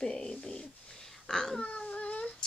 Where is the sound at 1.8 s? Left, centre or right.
Left.